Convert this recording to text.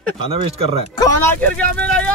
खाना वेस्ट कर रहा है। खाना गिर गया मेरा यार।